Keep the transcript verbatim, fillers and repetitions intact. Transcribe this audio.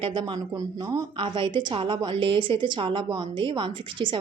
పెట్టేద్దాం అనుకుంటున్నాం. అవైతే చాలా బా లేస్ అయితే చాలా బాగుంది. One sixty seven.